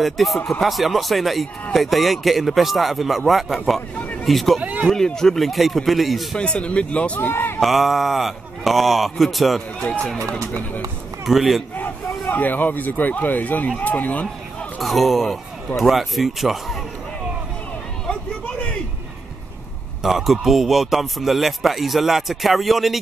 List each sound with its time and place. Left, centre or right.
0.0 s a man's voice: centre
6.3 s speech: left
7.2 s speech: left
7.6 s a man's voice: centre
11.2 s a man's voice: centre
11.7 s speech: left
14.8 s a man's voice: centre
18.0 s a sound: left
20.0 s a man's voice: centre